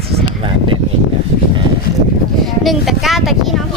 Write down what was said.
สามารถเด่นนี่นะ หนึ่งตะกร้าตะกี้น้อง